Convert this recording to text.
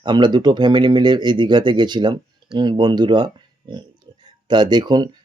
আমরা দুটো ফ্যামিলি মিলে এই দীঘাতে গেছিলাম বন্ধুরা। তা দেখুন।